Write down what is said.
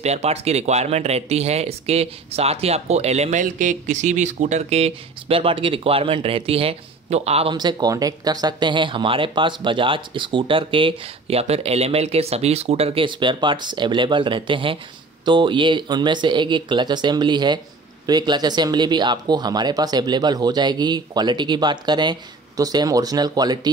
Spare parts की requirement रहती है, इसके साथ ही आपको LML के किसी भी स्कूटर के स्पेयर पार्ट की रिक्वायरमेंट रहती है तो आप हमसे कांटेक्ट कर सकते हैं। हमारे पास बजाज स्कूटर के या फिर LML के सभी स्कूटर के spare parts available रहते हैं। तो ये उनमें से एक क्लच असेंबली है, तो ये क्लच असेंबली भी आपको हमारे पास अवेलेबल हो जाएगी। क्वालिटी की बात करें तो same original quality.